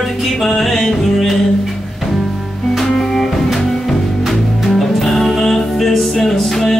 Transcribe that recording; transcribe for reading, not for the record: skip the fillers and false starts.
To keep my anger in. I pound my fist and I slam.